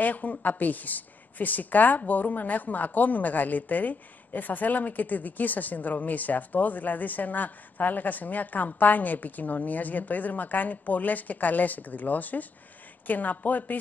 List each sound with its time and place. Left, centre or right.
0.0 s a woman's voice: left